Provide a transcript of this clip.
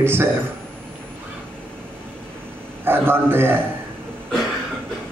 Itself, I have gone to a